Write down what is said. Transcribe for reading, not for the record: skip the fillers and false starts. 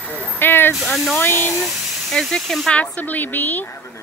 As annoying as it can possibly be.